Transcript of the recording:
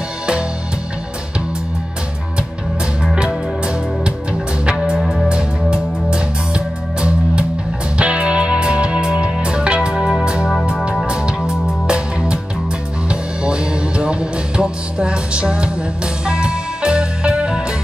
W moim domu pod tapczanem.